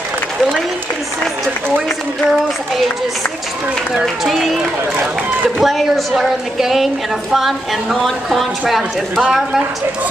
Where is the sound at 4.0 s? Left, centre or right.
Centre.